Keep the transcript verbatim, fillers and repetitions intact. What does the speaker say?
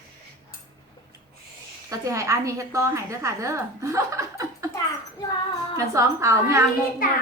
ก็จะให้อานี่เฮ็ดต่อให้เด้อค่ะเด้อ กันสองเต่างางงก